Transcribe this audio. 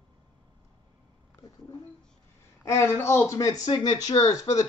And an ultimate signatures for the